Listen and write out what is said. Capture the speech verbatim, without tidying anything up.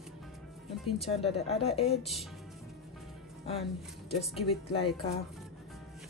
And pinch under the other edge and just give it like a